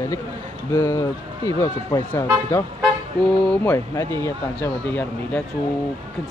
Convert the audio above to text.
ذلك بكتيبات وبايصات وكذا. ومهم هذه هي طنجه وهذه هي رميلات. وكنت.